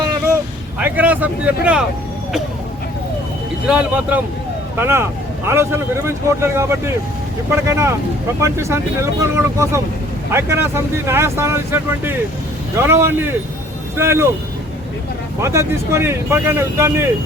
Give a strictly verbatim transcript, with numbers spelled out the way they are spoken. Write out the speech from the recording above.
ఐక్యరాజ్య సమితి చెప్పిన ఇజ్రాయెల్ మాత్రం తన ఆలోచనలు విరమించుకోవట్లేదు. కాబట్టి ఇప్పటికైనా ప్రపంచ శాంతి నెలకొల్పడం కోసం ఐక్యరాజ్య సమితి న్యాయస్థానాలు ఇచ్చినటువంటి గౌరవాన్ని ఇజ్రాయెల్ మద్దతు తీసుకొని ఇప్పటికైనా యుద్ధాన్ని.